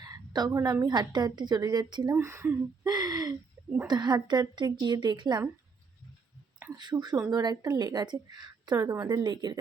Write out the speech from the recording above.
তখন আমি হাঁটতে হাঁটতে চলে যাচ্ছিলাম। হাঁটতে হাঁটতে গিয়ে দেখলাম খুব সুন্দর একটা লেক আছে। চলো তোমাদের লেকের।